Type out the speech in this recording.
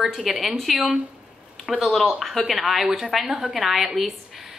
To get into with a little hook and eye, which I find the hook and eye at least